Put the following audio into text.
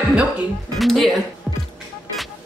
Milky. Yeah.